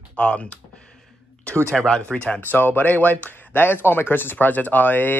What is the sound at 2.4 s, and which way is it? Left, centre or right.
Speech, left.